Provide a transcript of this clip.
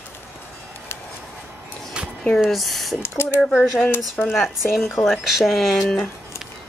Here's glitter versions from that same collection.